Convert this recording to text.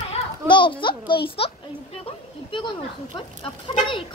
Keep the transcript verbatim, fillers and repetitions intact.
너 없어? 너 있어? 아, 육백 원? 육백 원은 없을걸? 야, 카드.